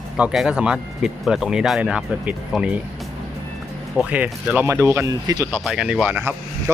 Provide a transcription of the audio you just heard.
เตาแก๊สก็สามารถปิดเปิดตรงนี้ได้เลยนะครับ เปิดปิดตรงนี้ โอเค เดี๋ยวเรามาดูกันที่จุดต่อไปกันดีกว่านะครับ ก็